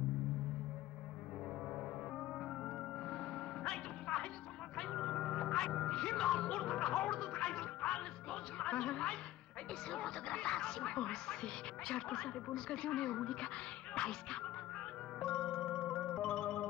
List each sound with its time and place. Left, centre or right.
2.1 s music: left
9.8 s speech: left
15.1 s music: centre